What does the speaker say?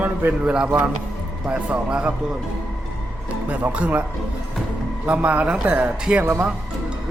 มันเป็นเวลาประมาณบ่าย 2แล้วครับทุกคน บ่าย 2:30แล้ว เรามาตั้งแต่เที่ยงแล้วมั้ง